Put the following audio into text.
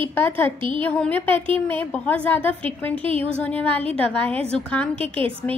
Cepa 30 ये homeopathy में बहुत ज़्यादा फ्रिक्वेंटली यूज़ होने वाली दवा है ज़ुकाम के केस में।